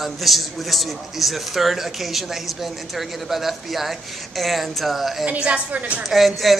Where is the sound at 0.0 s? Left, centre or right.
Centre.